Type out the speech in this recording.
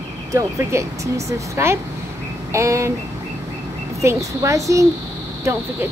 Don't forget to subscribe, and thanks for watching. Don't forget.